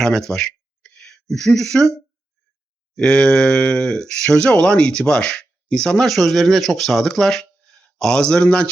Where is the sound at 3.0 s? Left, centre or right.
Centre.